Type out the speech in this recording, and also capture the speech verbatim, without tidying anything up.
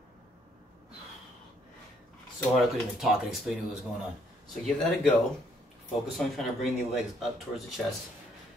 So hard I couldn't even talk and explain what was going on. So give that a go. Focus on trying to bring the legs up towards the chest.